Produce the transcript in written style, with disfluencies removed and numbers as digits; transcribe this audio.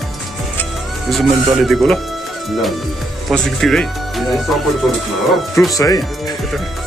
यो चाहिँ मैले डल्लै दिएको ल। ल। पछितिर है। सपोर्टको रूपमा हो। प्रुफ छ है।